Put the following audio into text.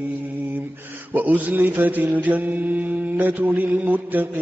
وأزلفت الجنة للمتقين.